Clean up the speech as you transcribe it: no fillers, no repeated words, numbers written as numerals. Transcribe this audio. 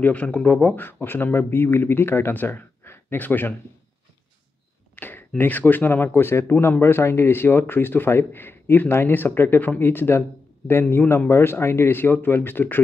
Option কোনটো হ'ব? Option number B will be the correct answer. Next question. Next কুৱেশ্যনত আমাক কৈছে, two numbers are in the ratio 3:5. If 9 is subtracted from each, then new numbers are in the ratio 12:3.